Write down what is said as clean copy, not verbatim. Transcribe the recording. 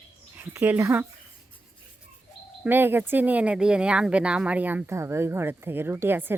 কেলো মেয়েকে চিনি এনে দিয়ে নিয়ে আনবে না, আমারই আনতে হবে ওই ঘরের থেকে। রুটি আছে।